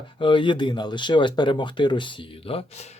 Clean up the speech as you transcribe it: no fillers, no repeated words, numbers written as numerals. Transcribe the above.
єдина лишилась перемогти Росію. Да?